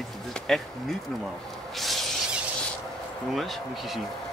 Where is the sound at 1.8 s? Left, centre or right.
Centre.